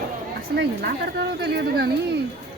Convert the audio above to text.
అసలు ఎలా కడతారో తెలియదు కానీ.